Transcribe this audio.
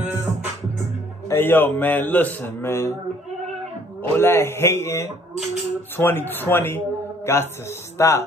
Hey, yo, man, listen, man. All that hating 2020 got to stop.